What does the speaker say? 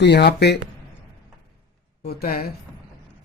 यहाँ पे होता है।